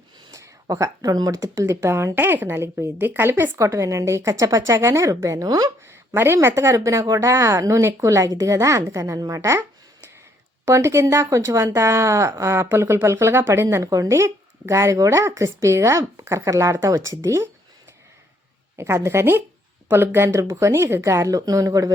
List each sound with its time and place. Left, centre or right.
0.8 s speech: right
2.1 s speech: right
5.8 s speech: right
6.6 s speech: right
10.7 s speech: right
18.8 s a woman's voice: right